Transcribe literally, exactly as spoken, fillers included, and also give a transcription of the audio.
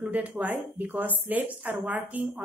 Why? Because slaves are working on.